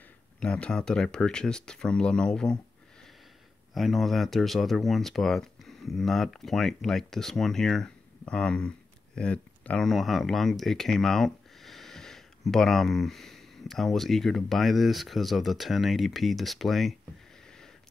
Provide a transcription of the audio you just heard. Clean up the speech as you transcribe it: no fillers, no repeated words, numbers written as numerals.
Laptop that I purchased from Lenovo. I know that there's other ones, but not quite like this one here. I don't know how long it came out, but I was eager to buy this because of the 1080p display.